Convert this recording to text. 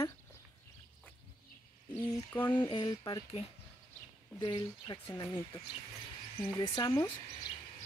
Y con el parque del fraccionamiento. Ingresamos.